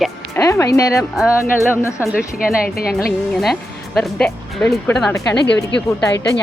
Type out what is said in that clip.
വൈകുന്നേരം ഒന്ന് സന്തോഷിക്കാനായിട്ട് ഞങ്ങളിങ്ങനെ വെറുതെ വെളിയിൽ കൂടെ നടക്കുകയാണ്. ഗൗരിക്ക് കൂട്ടായിട്ട്.